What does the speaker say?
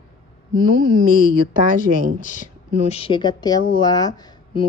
No meio, tá, gente? Não chega até lá no